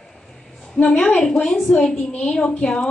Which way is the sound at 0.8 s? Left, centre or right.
Left.